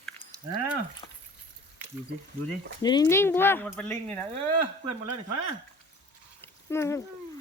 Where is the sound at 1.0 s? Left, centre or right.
Centre.